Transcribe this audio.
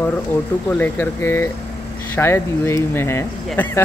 और O2 को लेकर के शायद UAE में है।